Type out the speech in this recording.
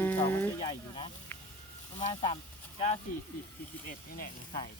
42มันจะใหญ่อยู่นะ ประมาณ39 40 41นี่แหละหนูใส่